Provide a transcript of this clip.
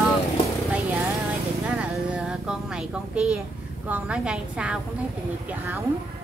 Bây giờ đừng nói là con này con kia, con nói ngay sao cũng thấy tội nghiệp cho ổng.